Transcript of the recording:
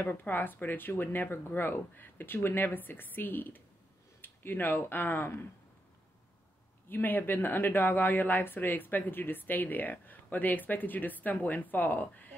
Prosper, that you would never grow, that you would never succeed. You know, you may have been the underdog all your life, so they expected you to stay there, or they expected you to stumble and fall.